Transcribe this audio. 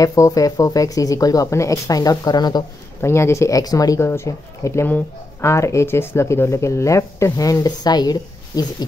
F of f of x is equal to આપણને x find out કરવાનો હતો, તો અહીંયા જે છે એક્સ મળી ગયો છે, એટલે હું RHS લખી દઉં, એટલે કે left hand side is.